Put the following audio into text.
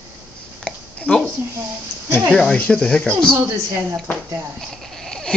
Oh. I hear the hiccups. Hold his head up like that.